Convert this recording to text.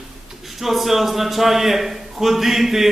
Що це означає ходити?